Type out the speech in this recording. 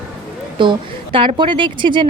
তো তারপরে দেখছি যে।